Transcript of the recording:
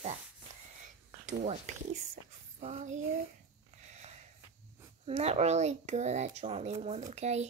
That. Do I paste or fire? I'm not really good at drawing one, okay?